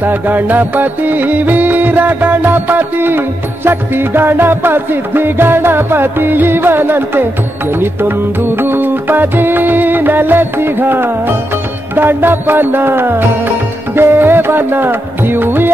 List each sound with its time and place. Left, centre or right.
0.0 s music: right
8.5 s music: right